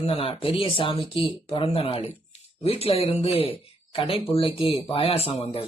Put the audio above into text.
பெரிய சாமிக்கு பிறந்த நாள். வீட்டில் இருந்து கடை புள்ளைக்கு பாயாசம் வந்தது.